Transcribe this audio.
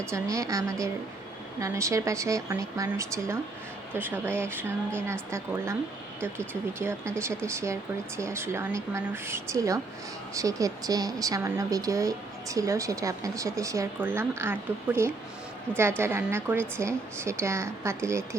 জন্যে আমাদের ননসের বাসায় অনেক মানুষ ছিল, তো সবাই একসঙ্গে নাস্তা করলাম। তো কিছু ভিডিও আপনাদের সাথে শেয়ার করেছি। আসলে অনেক মানুষ ছিল, সেক্ষেত্রে সামান্য ভিডিও ছিল, সেটা আপনাদের সাথে শেয়ার করলাম। আর দুপুরে যা যা রান্না করেছে সেটা পাতিলে।